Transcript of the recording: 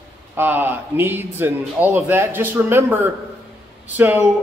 needs and all of that. Just remember, so